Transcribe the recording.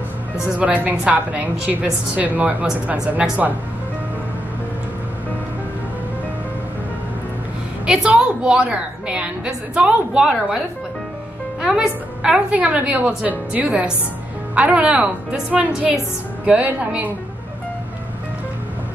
This is what I think's happening. Cheapest to most expensive. Next one. It's all water, man. It's all water. Why the how am I don't think I'm gonna be able to do this. I don't know. This one tastes good. I mean,